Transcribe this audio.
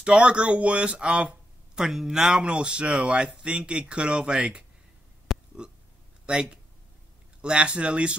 Stargirl was a phenomenal show. I think it could have like lasted at least